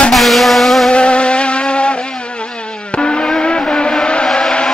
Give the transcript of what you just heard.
(no speech)